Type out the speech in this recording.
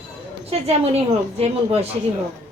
সে যেমনই হোক, যেমন বয়সেরই হোক।